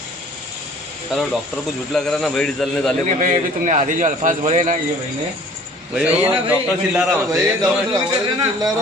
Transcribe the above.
चलो, डॉक्टर को झूठ लग रहा ना भाई, डीजल ने डाले। नहीं भाई, अभी तुमने आधे जो अल्फाज बोले ना ये भाई ने। भाई, वो डॉक्टर चिल्ला रहा। भाई, डॉक्टर हमारे को चिल्ला रहा।